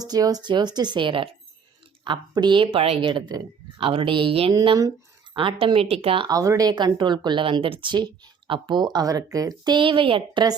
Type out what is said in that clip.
யோசிச்சு யோசிச்சு செய்கிறார். அப்படியே பழகிடுது. அவருடைய எண்ணம் ஆட்டோமேட்டிக்காக அவருடைய கண்ட்ரோல்குள்ளே வந்துடுச்சு. அப்போது அவருக்கு தேவையற்ற